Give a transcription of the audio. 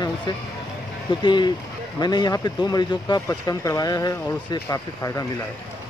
उससे, क्योंकि मैंने यहाँ पे 2 मरीजों का पंचकर्म करवाया है और उससे काफ़ी फ़ायदा मिला है।